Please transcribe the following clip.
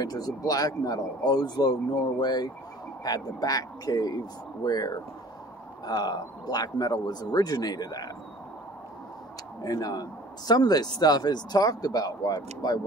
Inventors of black metal. Oslo, Norway had the Batcave where black metal was originated at. And some of this stuff is talked about by